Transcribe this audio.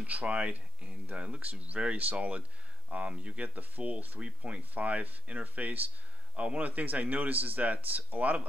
Tried, and it looks very solid. You get the full 3.5 interface. One of the things I noticed is that a lot of